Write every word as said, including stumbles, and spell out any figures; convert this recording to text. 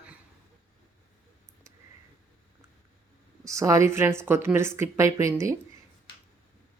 Sorry friends, కొత్తిమీర skip అయిపోయింది.